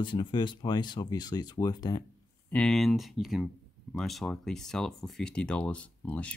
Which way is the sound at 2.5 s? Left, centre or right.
Centre.